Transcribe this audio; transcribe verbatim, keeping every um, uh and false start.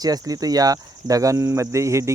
असली तर या ढगांमध्ये हे.